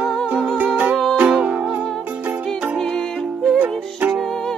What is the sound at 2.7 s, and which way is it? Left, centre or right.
Music, centre.